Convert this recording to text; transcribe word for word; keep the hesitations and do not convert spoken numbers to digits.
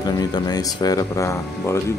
Pra mim também a esfera pra bola de